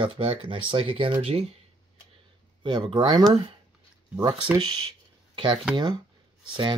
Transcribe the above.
Got the back, a nice Psychic Energy. We have a Grimer, Bruxish, Cacnea, Sand